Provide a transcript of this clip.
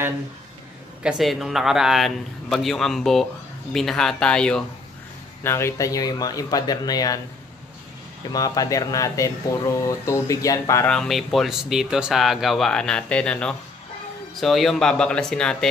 Kasi nung nakaraan, bagyong Ambo, binaha tayo. Nakita nyo yung pader na yan. Yung mga pader natin, puro tubig yan. Parang may falls dito sa gawaan natin, ano. So, yun, babaklasin natin.